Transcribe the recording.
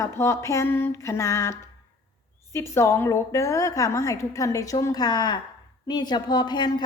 พาะแผ่นขนาด 12 โลกเด้อค่ะ มาให้ทุกท่านได้ชมค่ะ นี่เฉพาะแผ่นค่ะ